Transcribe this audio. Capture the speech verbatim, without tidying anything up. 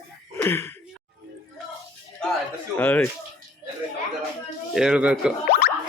ಹೇಳ್ಬೇಕು.